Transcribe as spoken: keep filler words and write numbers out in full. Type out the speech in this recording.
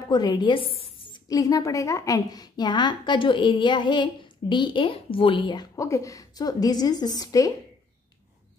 आपको रेडियस लिखना पड़ेगा एंड यहाँ का जो एरिया है डी ए वो लिया। Okay, so this is stay.